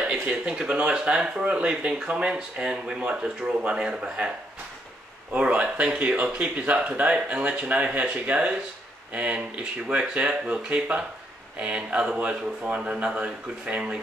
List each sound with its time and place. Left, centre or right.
0.0 s speech: centre
5.3 s speech: centre